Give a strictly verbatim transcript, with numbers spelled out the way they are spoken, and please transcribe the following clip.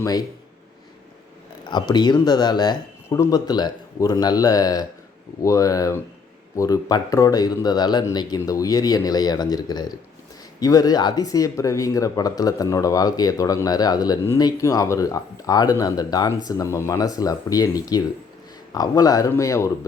உண்மை. அப்படி இருந்ததால் குடும்பத்தில் ஒரு நல்ல ஒரு பற்றோடு இருந்ததால் இன்றைக்கி இந்த உயரிய நிலையை அடைஞ்சிருக்கிறாரு. இவர் அதிசய பிறவிங்கிற படத்தில் தன்னோட வாழ்க்கையை தொடங்கினார். அதில் இன்றைக்கும் அவர் ஆடின அந்த டான்ஸு நம்ம மனசில் அப்படியே நிற்கிது. அவ்வளோ அருமையாக ஒரு.